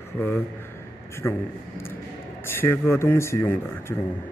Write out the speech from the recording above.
和这种切割东西用的这种。